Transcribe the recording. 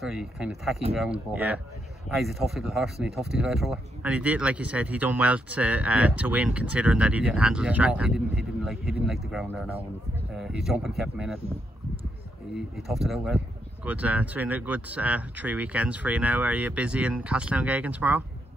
Very kind of tacky ground, but yeah. He's a tough little horse and he toughed his way through it. And he did, like you said, he done well to win, considering that he didn't handle the track. No, he didn't like the ground there now, and his jumping kept him in it, and he toughed it out well. Good, it's been a good 3 weekends for you now. Are you busy in Castletown Geoghegan tomorrow?